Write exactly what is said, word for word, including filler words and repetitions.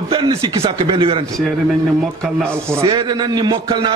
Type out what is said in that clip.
Benn sikki sàkk, benn werante. Seede nañ ne mokkal na alxuraan. Seede nañ ni mokkal na.